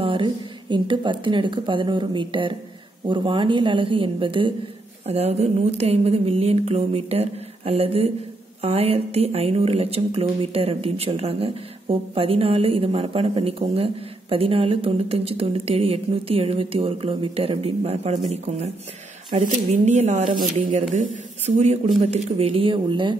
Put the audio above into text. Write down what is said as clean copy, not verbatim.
6 × 10⁻¹¹ metre. ஒரு வானியல் அலகு என்பது அதாவது 150 மில்லியன் கிலோமீட்டர் அல்லது 1500 லட்சம் கிலோமீட்டர் அப்படின்னு சொல்கிறாங்க. 14 இது மனப்பாடம் பண்ணிக்கோங்க. 14 95 97 871 கிலோமீட்டர் அப்படின்னு மனப்பாடம் பண்ணிக்கோங்க. அடுத்து விண்ணியல் ஆரம் அப்படிங்கிறது சூரிய குடும்பத்திற்கு வெளியே உள்ள